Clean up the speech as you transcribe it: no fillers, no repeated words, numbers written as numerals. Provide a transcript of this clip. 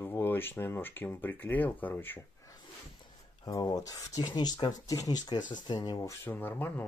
Войлочные ножки ему приклеил, короче. Вот. В техническое состояние его все нормально.